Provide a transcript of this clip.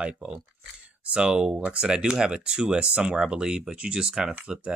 LiPo. So like I said, I do have a 2S somewhere, I believe, but you just kind of flip that.